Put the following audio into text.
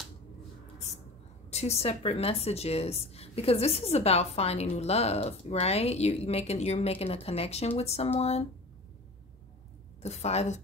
Two separate messages, because this is about finding new love, right? You're making a connection with someone. The Five of